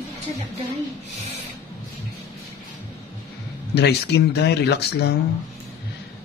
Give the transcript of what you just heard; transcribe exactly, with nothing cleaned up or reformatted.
Dry skin, day. Relax lang.